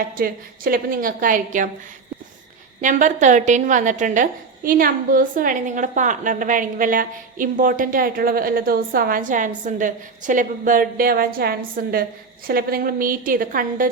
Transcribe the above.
ചിലപ്പോൾ നിങ്ങൾക്കായിരിക്കാം. നമ്പർ 13 വന്നിട്ടുണ്ട്. ഈ നമ്പേഴ്സ് വേണമെങ്കിൽ നിങ്ങളുടെ പാർട്ട്ണറിന് വേണമെങ്കിൽ വല്ല ഇമ്പോർട്ടന്റ് ആയിട്ടുള്ള വല്ല ദിവസം ആവാൻ ചാൻസ് ഉണ്ട്. ചിലപ്പോൾ ബർത്ത്ഡേ ആവാൻ ചാൻസ് ഉണ്ട്. ചിലപ്പോൾ നിങ്ങൾ മീറ്റ് ചെയ്ത് കണ്ട്.